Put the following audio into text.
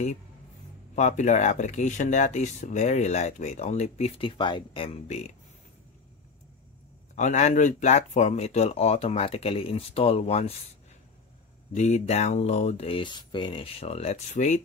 Popular application that is very lightweight, only 55 MB. On Android platform, it will automatically install once the download is finished. So let's wait.